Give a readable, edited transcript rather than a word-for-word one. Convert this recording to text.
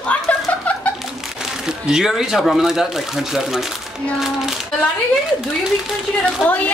Did you ever eat Top Ramen like that? Like crunch it up and like... No. Alani, do you be crunching it up? Oh.